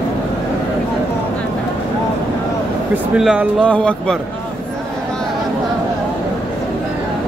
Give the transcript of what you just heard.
Bismillah, Allahu akbar.